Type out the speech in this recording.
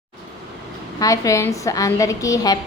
Hi friends, అందరికీ happy.